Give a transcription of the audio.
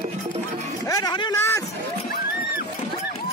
এই তহঁতিও নাচ।